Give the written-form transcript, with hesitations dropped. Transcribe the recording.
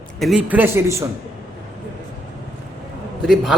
Refresh addition. যদি ভালো।